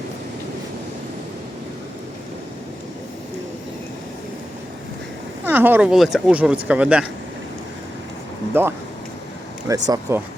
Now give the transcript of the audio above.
А гору вулиця Ужгородська веде до високого.